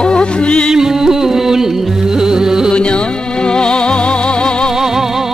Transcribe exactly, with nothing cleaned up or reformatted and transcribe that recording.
옷을 묻느냐.